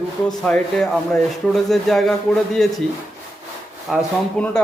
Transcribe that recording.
দুটো সাইডে আমরা স্টোরেজের জায়গা করে দিয়েছি। আর সম্পূর্ণটা।